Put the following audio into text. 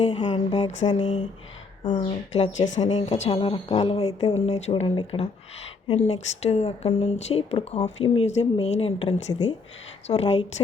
Hand bags అని, clutches అని ఇంకా చాలా రకాలు అయితే ఉన్నాయి చూడండి ఇక్కడ. అండ్ నెక్స్ట్ అక్కడ నుంచి ఇప్పుడు coffee museum main entrance ఇది. So right side.